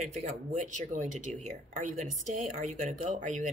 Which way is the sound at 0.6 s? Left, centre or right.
Right.